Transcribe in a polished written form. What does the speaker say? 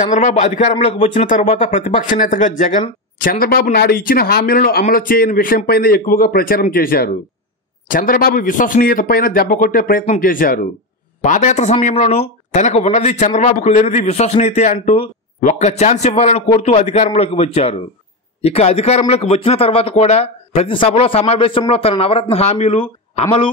చంద్రబాబు అధికారంలోకి వచ్చిన తర్వాత ప్రతిపక్ష నేతగా జగన్ చంద్రబాబు నాడు ఇచ్చిన హామీలను అమలు చేయని విషయంపైన ఎక్కువగా ప్రచారం చేశారు. చంద్రబాబు విశ్వసనీయతపైన దెబ్బకొట్టే ప్రయత్నం చేశారు. పాదయాత్ర సమయంలోనూ తనకు ఉన్నది చంద్రబాబుకు లేనిది విశ్వసనీయతే అంటూ ఒక్క ఛాన్స్ ఇవ్వాలని కోరుతూ అధికారంలోకి వచ్చారు. ఇక అధికారంలోకి వచ్చిన తర్వాత కూడా ప్రతి సభలో సమావేశంలో తన నవరత్న హామీలు అమలు.